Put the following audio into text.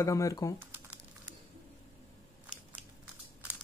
ஆகாமல் இருக்கும்.